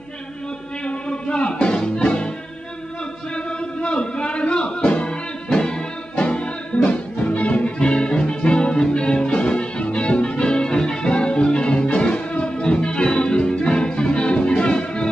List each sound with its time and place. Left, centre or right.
0.8 s music: left
3.3 s music: left